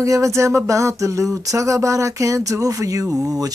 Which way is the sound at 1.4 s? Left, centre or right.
Right.